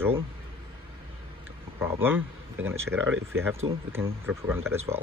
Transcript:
No problem. We're gonna check it out. If we have to, we can reprogram that as well.